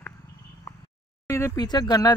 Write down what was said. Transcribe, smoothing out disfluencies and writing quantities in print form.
एह्दे पीछे गन्ना।